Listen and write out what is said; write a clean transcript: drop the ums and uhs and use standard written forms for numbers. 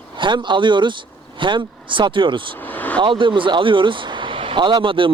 Hem alıyoruz hem satıyoruz. Aldığımızı alıyoruz, alamadığımızı